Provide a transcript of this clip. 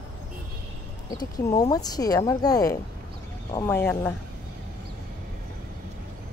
এটা কি মৌমাছি আমার গায়ে? ও মাই আল্লাহ।